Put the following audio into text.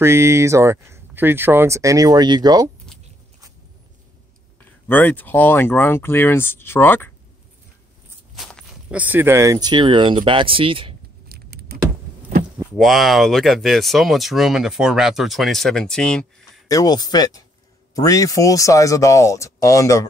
Trees or tree trunks anywhere you go. Very tall and ground clearance truck. Let's see the interior in the back seat. Wow, look at this. So much room in the Ford Raptor 2017. It will fit three full-size adults on the